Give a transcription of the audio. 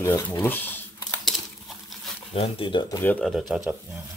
Terlihat mulus dan tidak terlihat ada cacatnya.